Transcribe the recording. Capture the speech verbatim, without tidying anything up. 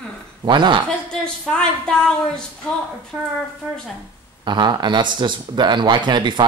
Why not? Because there's five dollars per, per person. Uh huh. And that's just, and why can't it be five?